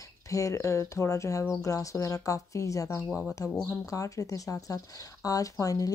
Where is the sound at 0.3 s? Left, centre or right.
Left.